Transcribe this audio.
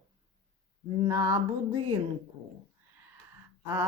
На будинку.